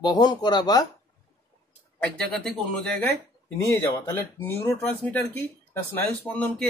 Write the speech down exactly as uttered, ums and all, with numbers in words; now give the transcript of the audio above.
বহন করা বা এক জায়গা থেকে অন্য জায়গায় নিয়ে যাওয়া। তাহলে নিউরোট্রান্সমিটার কি না স্নায়ু স্পন্দনকে।